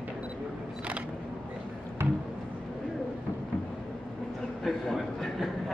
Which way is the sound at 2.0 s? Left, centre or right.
Right.